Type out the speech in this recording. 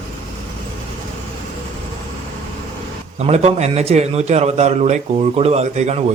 നമ്മളിപ്പം NH 766 Kozhikode ഭാഗത്തേക്കാണ് പോയി.